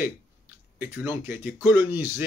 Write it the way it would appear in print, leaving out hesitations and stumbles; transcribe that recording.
est une langue qui a été colonisée.